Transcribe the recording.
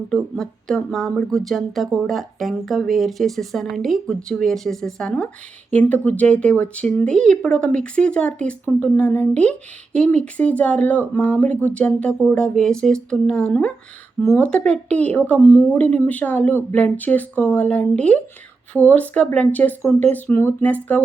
మొత్తం మామిడి గుజ్జు అంతా కూడా టెంక వేరు చేసేసానండి. గుజ్జు వేరు చేసేసాను. ఇంత గుజ్జు అయితే వచ్చింది. ఇప్పుడు ఒక మిక్సీ జార్ తీసుకుంటున్నానండి. ఈ మిక్సీ జార్లో మామిడి గుజ్జు అంతా కూడా వేసేస్తున్నాను. మూత పెట్టి ఒక 3 నిమిషాలు బ్లెండ్ చేసుకోవాలండి. ఫోర్స్గా బ్లెండ్ చేసుకుంటే స్మూత్నెస్గా.